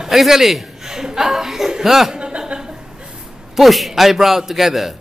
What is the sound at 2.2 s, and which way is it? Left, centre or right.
Chuckle, right.